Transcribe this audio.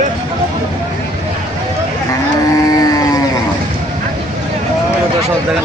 দর্শক দেখেন।